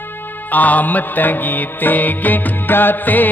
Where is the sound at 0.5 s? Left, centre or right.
Left.